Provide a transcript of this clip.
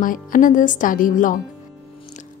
My another study vlog.